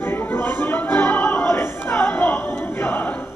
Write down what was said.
Dentro al mio cuore stanno a pugnar.